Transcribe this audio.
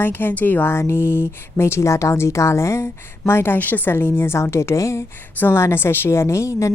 မိုင်ခမ်းကျေးရွာအနီးမိထီလာတောင်ကြီးကားလမ်းမိုင်တိုင်84မျဉ်းစောင်း1တွင်ဇွန်လ28ရက်နေ့န